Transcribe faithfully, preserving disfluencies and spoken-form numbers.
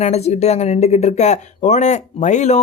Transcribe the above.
நினைச்சுக்கிட்டு அங்க நின்றுகிட்டு இருக்க உடனே மயிலும்.